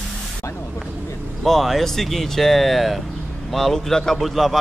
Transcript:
Mas não, agora tô com medo. Bom, aí é o seguinte, o maluco já acabou de lavar.